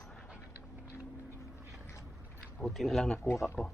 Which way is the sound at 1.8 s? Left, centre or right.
Left.